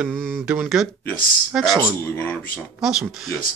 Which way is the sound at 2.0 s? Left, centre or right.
Left.